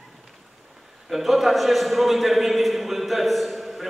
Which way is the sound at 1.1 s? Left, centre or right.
Centre.